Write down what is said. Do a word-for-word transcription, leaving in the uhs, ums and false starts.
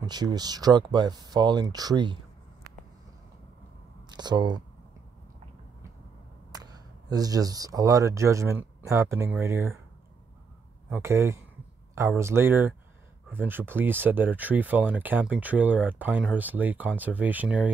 When she was struck by a falling tree. So this is just a lot of judgment happening right here. Okay. Hours later, provincial police said that a tree fell on a camping trailer at Pinehurst Lake Conservation Area.